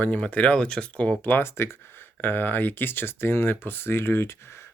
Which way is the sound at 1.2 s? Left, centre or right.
Left.